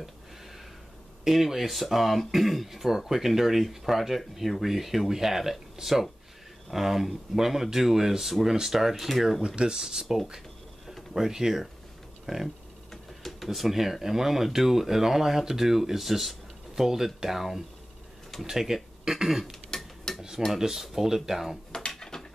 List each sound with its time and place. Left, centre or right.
1.2 s speech: centre
12.9 s speech: centre
19.7 s dishes: centre
20.2 s dishes: centre
20.5 s speech: centre
21.8 s a sound: centre